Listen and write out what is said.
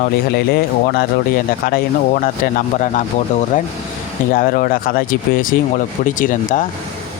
காணொலிகளிலே ஓனருடைய இந்த கடையின் ஓனர்கிட்ட நம்பரை நான் போட்டு விட்றேன். நீங்கள் அவரோட கதைச்சி பேசி உங்களுக்கு பிடிச்சிருந்தா.